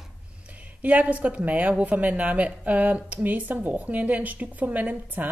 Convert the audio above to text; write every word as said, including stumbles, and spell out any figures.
Ja, grüß Gott, Maierhofer mein Name. Äh, mir ist am Wochenende ein Stück von meinem Zahn.